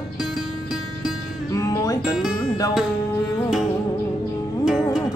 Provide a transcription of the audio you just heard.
Mối tình đầu.